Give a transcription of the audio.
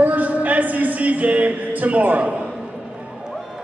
First SEC game tomorrow.